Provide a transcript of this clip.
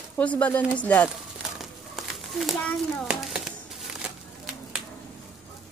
Whose balloon is that? Janos.